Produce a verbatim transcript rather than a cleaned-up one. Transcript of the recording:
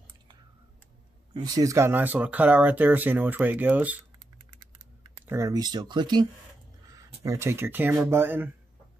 You see it's got a nice little cutout right there so you know which way it goes. They're gonna be still clicky. You're gonna take your camera button.